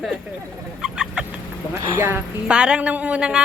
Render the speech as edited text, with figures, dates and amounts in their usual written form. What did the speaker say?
Mga iyakin. Parang nung una nga.